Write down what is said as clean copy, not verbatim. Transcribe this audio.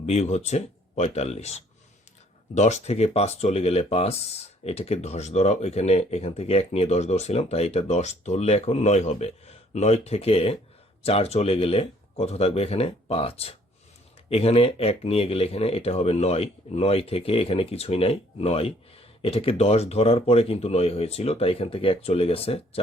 বিয়োগ হচ্ছে 45। 10 থেকে 5 চলে গেলে 5, এটাকে 10 ধরা, এখান থেকে 1 নিয়ে 10 ধরছিলাম, তাই এটা 10 ধরলে এখন 9 হবে। 9 থেকে 4 চলে গেলে কত থাকবে এখানে? 5। এখানে 1 নিয়ে গেলে এখানে এটা হবে 9, 9 থেকে এখানে কিছুই নাই 9, এটাকে 10 ধরার পরে কিন্তু 9 হয়েছিল, তাই এখান থেকে 1 চলে গেছে।